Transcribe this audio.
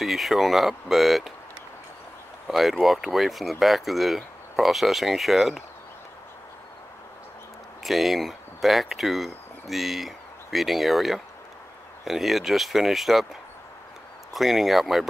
He shown up, but I had walked away from the back of the processing shed, came back to the feeding area, and he had just finished up cleaning out my